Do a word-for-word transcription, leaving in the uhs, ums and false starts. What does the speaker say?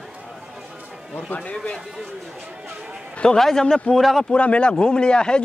तो गाइस हमने पूरा का पूरा मेला घूम लिया है।